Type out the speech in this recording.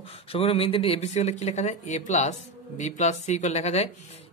সমীকরণ মেইন তিনটি এবিসি হলে কি লেখা যায়? A plus B plus C equal লেখা যায়।